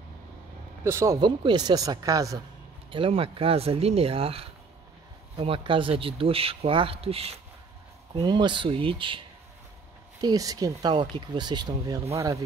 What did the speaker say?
Pessoal, vamos conhecer essa casa. Ela é uma casa linear, é uma casa de 2 quartos, com uma suíte. Tem esse quintal aqui que vocês estão vendo, maravilhoso.